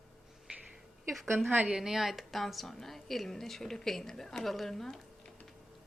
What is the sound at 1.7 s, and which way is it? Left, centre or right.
A woman's voice, centre.